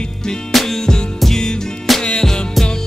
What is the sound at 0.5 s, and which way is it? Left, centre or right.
Music, centre.